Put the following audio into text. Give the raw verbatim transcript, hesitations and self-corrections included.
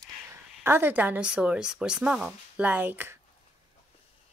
Other dinosaurs were small, like.